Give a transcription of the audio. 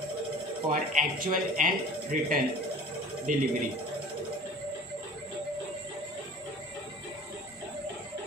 for actual and return delivery.